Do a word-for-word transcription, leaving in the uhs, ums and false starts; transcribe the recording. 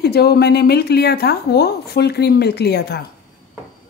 जो मैंने मिल्क लिया था वो full cream milk लिया था।